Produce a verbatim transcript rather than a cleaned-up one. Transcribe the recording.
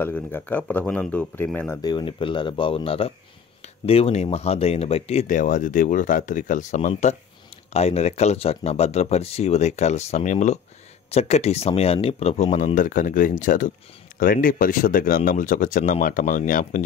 కలుగును గాక. ప్రభునందు ప్రియమైన దేవుని పిల్లలు బాగున్నారా? దేవుని మహాదయని బట్టి దేవాది దేవుడు రాత్రికాల సమంతా ఆయన రెక్కల చాటున భద్రపరిచి ఉదయకాల సమయంలో చక్కటి సమయాన్ని ప్రభు మనందరికీ అనుగ్రహించారు. రండి, పరిశుద్ధ గ్రంథముల ఒక చిన్న మాట మనం జ్ఞాపకం.